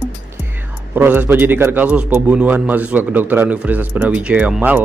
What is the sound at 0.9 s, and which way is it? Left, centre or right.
A man's voice, centre.